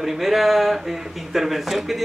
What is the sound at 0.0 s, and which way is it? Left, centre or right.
A man's voice, centre.